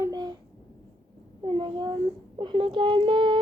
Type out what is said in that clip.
Gelme. Öne gelme. Öne gelme.